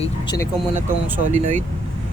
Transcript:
Chinek ko muna tong solenoid.